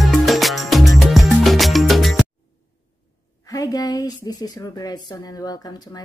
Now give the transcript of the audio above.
Hi guys, this is Ruby Redstone and welcome to my